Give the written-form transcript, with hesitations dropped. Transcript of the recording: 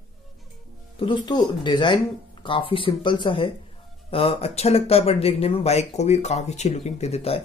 तो दोस्तों डिज़ाइन काफ़ी सिंपल सा है, अच्छा लगता है पर देखने में बाइक को भी काफ़ी अच्छी लुकिंग दे देता है।